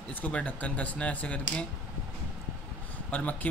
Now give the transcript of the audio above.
इसके ऊपर ढक्कन कसना है ऐसे करके, और मक्खी।